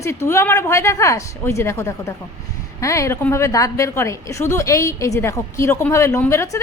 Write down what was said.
তুইও আমার ভয় দেখাস। ওই যে দেখো দেখো দেখো, হ্যাঁ এরকমভাবে দাঁত বের করে। শুধু এই যে দেখো কীরকমভাবে লোম বেরোচ্ছে।